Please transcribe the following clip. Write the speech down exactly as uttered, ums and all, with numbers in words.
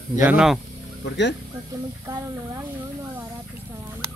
Ya no. ¿Por qué? Porque muy caro lo dan y uno barato está dando.